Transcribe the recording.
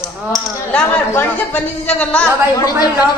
ला भाई, बण जे पनीर जगह ला। ला भाई, भाई, ला।